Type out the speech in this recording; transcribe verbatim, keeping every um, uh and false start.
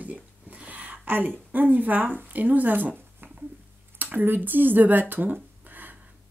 Allez, on y va. Et nous avons le dix de bâton.